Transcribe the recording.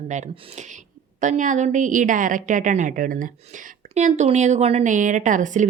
ഉണ്ടായിരുന്നു. ഇപ്പം ഞാൻ അതുകൊണ്ട് ഈ ഡയറക്റ്റായിട്ടാണ് കേട്ടോ ഇടുന്നത്. പിന്നെ ഞാൻ തുണിയൊക്കെ കൊണ്ട് നേരെ ടെറസിൽ.